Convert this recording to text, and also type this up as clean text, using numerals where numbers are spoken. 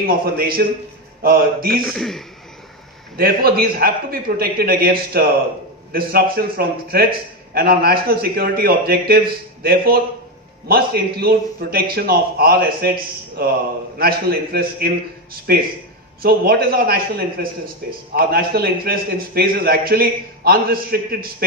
Of a nation. Therefore, these have to be protected against disruption from threats, and our national security objectives therefore must include protection of our assets, national interest in space. So what is our national interest in space? Our national interest in space is actually unrestricted space.